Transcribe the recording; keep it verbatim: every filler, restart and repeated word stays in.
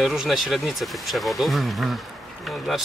Różne średnice tych przewodów. No, znaczy.